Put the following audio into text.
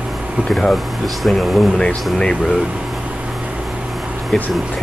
Look at how this thing illuminates the neighborhood. It's intense.